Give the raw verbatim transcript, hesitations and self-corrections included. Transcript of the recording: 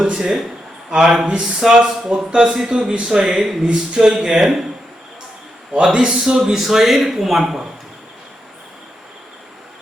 বলছে, আর বিশ্বাস প্রত্যাশিত বিষয়ের নিশ্চয় জ্ঞান, অদৃশ্য বিষয়ের প্রমাণ প্রাপ্তি।